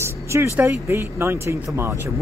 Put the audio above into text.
Tuesday the 19th of March, and